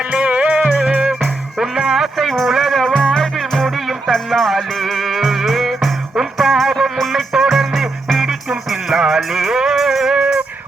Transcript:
உன் ஆசை உலக வாழ்வில் முடியும் தன்னாலே. உன் பாவம் உன்னை தொடர்ந்து பிடிக்கும் பின்னாலே.